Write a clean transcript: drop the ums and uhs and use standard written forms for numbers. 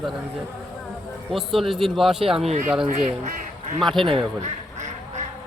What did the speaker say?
ধরেন যে 45 দিন বয়সে আমি ধরেন যে মাঠে নেমে পড়ি।